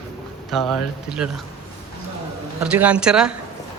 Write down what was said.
താഴത്തില്ലടാ. Arju കാണിച്ചറാ.